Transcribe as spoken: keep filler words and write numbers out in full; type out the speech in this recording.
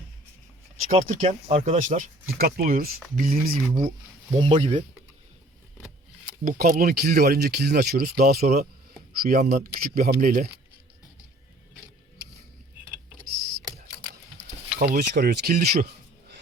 Çıkartırken arkadaşlar dikkatli oluyoruz. Bildiğimiz gibi bu bomba gibi. Bu kablonun kilidi var. İnce kilidini açıyoruz. Daha sonra şu yandan küçük bir hamleyle kabloyu çıkarıyoruz. Kilidi şu.